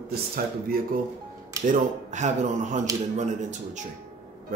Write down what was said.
This type of vehicle, they don't have it on 100 and run it into a tree.